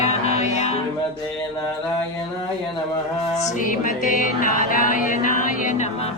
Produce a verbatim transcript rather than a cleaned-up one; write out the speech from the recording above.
శ్రీమతే నారాయణాయ నమః. శ్రీమతే నారాయణాయ నమః.